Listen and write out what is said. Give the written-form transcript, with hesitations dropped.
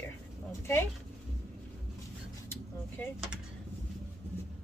Okay. Okay.